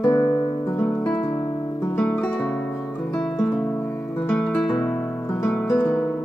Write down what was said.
(no speech)